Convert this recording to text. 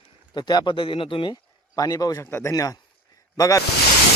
तर त्या पद्धतीनं तुम्ही पाणी पाहू शकता. धन्यवाद. बघा.